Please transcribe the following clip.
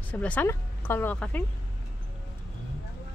Sebelah sana kalau kafenya.